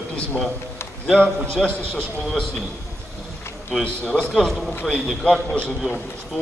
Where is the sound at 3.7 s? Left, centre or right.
Centre.